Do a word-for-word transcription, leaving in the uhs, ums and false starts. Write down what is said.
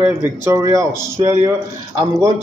Victoria, Australia. I'm going.